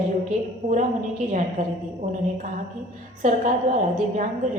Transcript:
के पूरा होने की जानकारी दी। उन्होंने कहा कि सरकार द्वारा दिव्यांग।